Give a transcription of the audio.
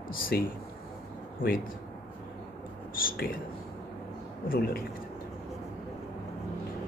C with scale, ruler लिख देते हैं।